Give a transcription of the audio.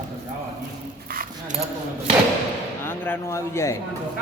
આંગળા નો આવી જાય.